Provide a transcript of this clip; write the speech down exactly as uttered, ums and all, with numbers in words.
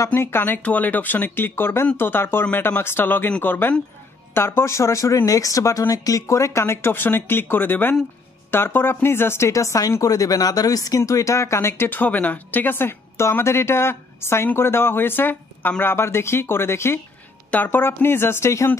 আপনি connect wallet অপশনে click করবেন। তো তারপর মেটামাস্কটা লগ ইন করবেন, তারপর সরাসরি নেক্সট বাটনে ক্লিক করে কানেক্ট অপশনে ক্লিক করে দেবেন। তারপর আপনি জাস্ট এটা সাইন করে দেবেন, আদারওয়াইজ কিন্তু এটা কানেক্টেড হবে না, ঠিক আছে? তো আমাদের এটা সাইন করে দেওয়া হয়েছে, আমরা আবার দেখি, করে দেখি। তারপর আপনি জাস্ট এইখান